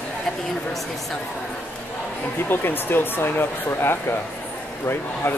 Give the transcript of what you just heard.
at the University of South Florida. And people can still sign up for ACCA, right? How do